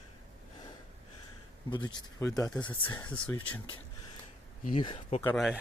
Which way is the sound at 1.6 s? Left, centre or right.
Centre.